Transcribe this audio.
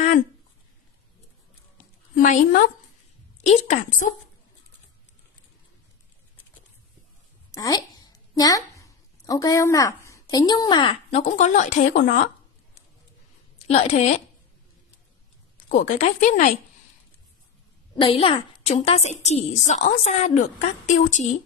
Máy móc, ít cảm xúc. Đấy, nhá. Ok không nào? Thế nhưng mà nó cũng có lợi thế của nó. Lợi thế của cái cách viết này đấy là chúng ta sẽ chỉ rõ ra được các tiêu chí.